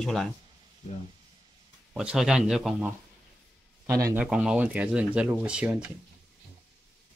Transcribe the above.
出来。我测一下你这光猫，看看你这光猫问题还是你这路由器问题。